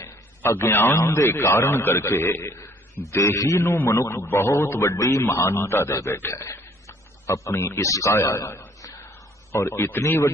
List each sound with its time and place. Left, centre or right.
0.4 s speech: left
0.9 s a man's voice: left
3.2 s speech: left
4.1 s speech: left
4.5 s a man's voice: left
4.9 s speech: left
5.2 s a man's voice: left
7.2 s speech: left
8.2 s a man's voice: left
9.5 s a man's voice: left